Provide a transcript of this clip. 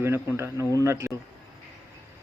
వినకుండా నువ్వు ఉన్నట్లు.